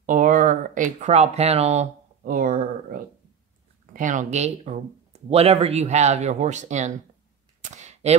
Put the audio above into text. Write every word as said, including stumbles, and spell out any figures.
or a corral panel or a panel gate or whatever you have your horse in. It